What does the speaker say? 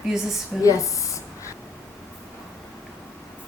Use a spoon. Yes.